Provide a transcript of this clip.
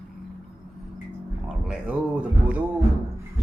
Molek tu, tebu tu.